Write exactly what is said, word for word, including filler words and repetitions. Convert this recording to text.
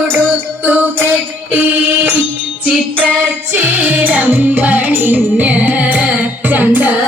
ഉടുത്തു കെട്ടി ചിത്രച്ചീലമ്പണിഞ്ഞ് ചന്ത.